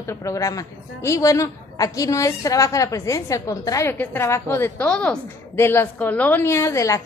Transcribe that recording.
Otro programa. Y bueno, aquí no es trabajo de la presidencia, al contrario, que es trabajo de todos, de las colonias, de la